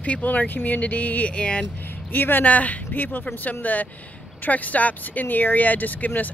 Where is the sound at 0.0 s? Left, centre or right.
Left.